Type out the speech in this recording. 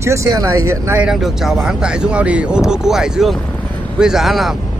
Chiếc xe này hiện nay đang được chào bán tại Dũng Audi ô tô cũ Hải Dương với giá là